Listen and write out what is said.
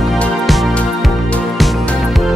(no speech)